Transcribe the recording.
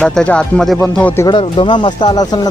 त्याच्या आतमध्ये पण तो तिकडं डोम्या मस्त आला असेल ना.